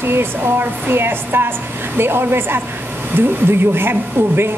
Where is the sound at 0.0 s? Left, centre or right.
Right.